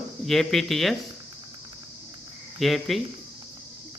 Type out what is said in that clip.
APTS AP.